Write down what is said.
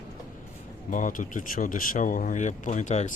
Багато тут чого дешевого. Я пам'ятаю, як